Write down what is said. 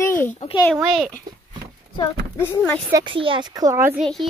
Okay, wait. So this is my sexy ass closet here.